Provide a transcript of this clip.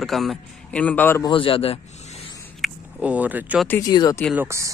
कम है, इनमें पावर बहुत ज़्यादा है। और चौथी चीज़ होती है लुक्स।